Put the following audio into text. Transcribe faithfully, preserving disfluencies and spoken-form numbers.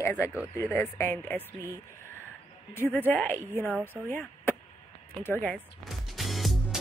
As I go through this and as we do the day, you know. So yeah, enjoy, guys.